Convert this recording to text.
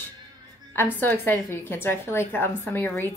I'm so excited for you, Cancer. I feel like some of your reads